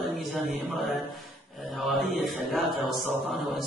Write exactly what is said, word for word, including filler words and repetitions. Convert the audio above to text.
الميزان هي امرأة هوائية خلاقة، والسرطان هو.